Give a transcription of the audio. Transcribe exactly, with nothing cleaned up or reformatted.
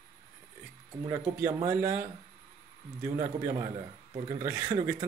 Es como una copia mala de una copia mala. Porque en realidad lo que están